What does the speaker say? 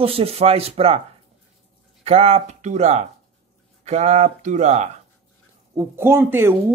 Você faz para capturar o conteúdo?